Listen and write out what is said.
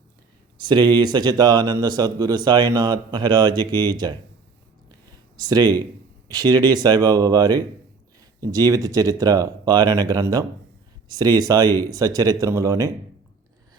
Shri Sachchidananda Sadhguru Sainath Maharaj key జై. శ్రీ షిరిడి సాయిబాబా వారి జీవిత చరిత్ర పారాయణ గ్రంథం శ్రీ సాయి సచ్చరిత్రములోని.